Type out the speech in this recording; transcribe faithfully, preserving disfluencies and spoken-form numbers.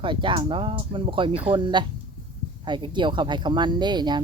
ค่อยจ้างดอกมันบ่ค่อยมีคนได้ ไผก็เกี่ยวกับไผกับมันเด้ยาม